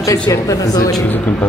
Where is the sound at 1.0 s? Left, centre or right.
Left.